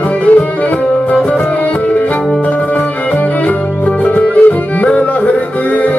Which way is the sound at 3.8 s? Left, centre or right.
Left.